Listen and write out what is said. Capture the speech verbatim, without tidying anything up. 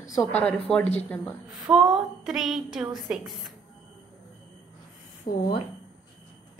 So പറ ഒരു four digit number. Four three two six. Four.